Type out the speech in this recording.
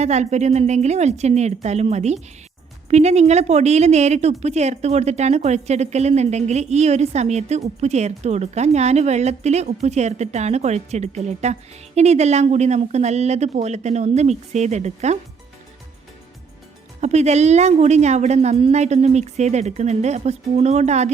താല്പര്യം എന്നുണ്ടെങ്കിൽ വെളിച്ചെണ്ണ എടുത്താലും മതി. പിന്നെ നിങ്ങൾ പൊടിയിൽ നേരിട്ട് ഉപ്പ് ചേർത്ത് കൊടുത്തിട്ടാണ് കുഴച്ചെടുക്കലെന്നുണ്ടെങ്കിൽ ഈ ഒരു സമയത്ത് ഉപ്പ് ചേർത്ത് കൊടുക്കാം. ഞാൻ വെള്ളത്തിൽ ഉപ്പ് ചേർത്തിട്ടാണ് കുഴച്ചെടുക്കൽ കേട്ടോ. ഇനി ഇതെല്ലാം കൂടി നമുക്ക് നല്ലതുപോലെ തന്നെ ഒന്ന് മിക്സ് ചെയ്തെടുക്കാം. അപ്പോൾ ഇതെല്ലാം കൂടി ഞാൻ ഇവിടെ നന്നായിട്ടൊന്ന് മിക്സ് ചെയ്തെടുക്കുന്നുണ്ട്. അപ്പോൾ സ്പൂണ് കൊണ്ട് ആദ്യം